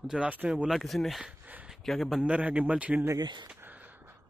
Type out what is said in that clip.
मुझे रास्ते में बोला किसी ने कि आगे बंदर है, गिम्बल छीन लेंगे।